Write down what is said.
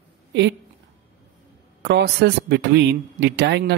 It crosses between the diagonal